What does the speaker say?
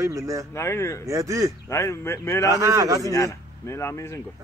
Mine. Lakini Ng'eti. Lakini mela single kijana. Mela single.